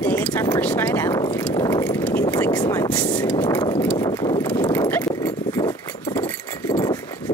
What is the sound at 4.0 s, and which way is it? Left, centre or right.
Clip-clop, centre.